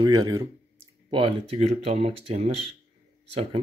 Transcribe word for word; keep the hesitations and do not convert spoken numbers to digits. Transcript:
Uyarıyorum. Bu aleti görüp de almak isteyenler sakın.